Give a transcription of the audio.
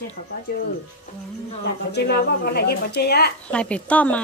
Hlais pem toj mas.